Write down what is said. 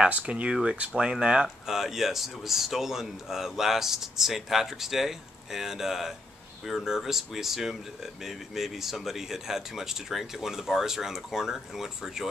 Can you explain that? Yes, it was stolen last St. Patrick's Day, and we were nervous. We assumed maybe somebody had had too much to drink at one of the bars around the corner and went for a joy.